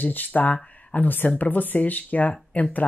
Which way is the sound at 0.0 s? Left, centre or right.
Left.